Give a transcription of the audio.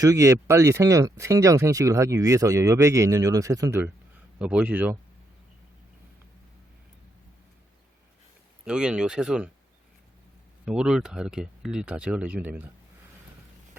줄기에 빨리 생장 생식을 하기 위해서 여백에 있는 요런 새순들 보이시죠? 여기는 요 새순 요거를 다 이렇게 일일이 다 제거를 해주면 됩니다.